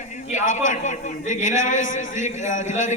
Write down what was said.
की आपण जे गेल्या वेळेस जे जिल्हाधिकारी.